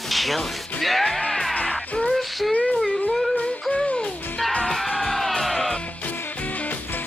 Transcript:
Kill it. Yeah! I say we let him go. No!